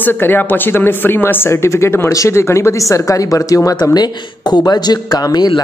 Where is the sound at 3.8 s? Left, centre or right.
Left.